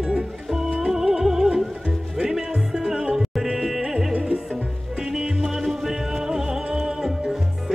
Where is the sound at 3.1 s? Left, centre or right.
Centre.